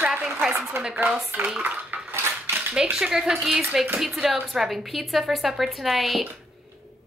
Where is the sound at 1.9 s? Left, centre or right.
Right.